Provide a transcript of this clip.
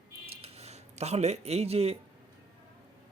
তাহলে এই যে